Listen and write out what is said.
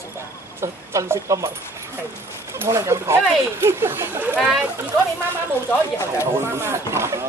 珍惜今日。可能咁講。因為如果你媽媽冇咗，以後就係冇媽媽。